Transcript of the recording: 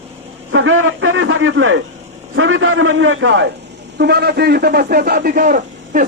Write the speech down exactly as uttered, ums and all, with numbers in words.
सगळ्या वक्त्यांनी सांगितलंय संविधान म्हणजे काय. तुम्हाला जे इथं बसण्याचा अधिकार ते.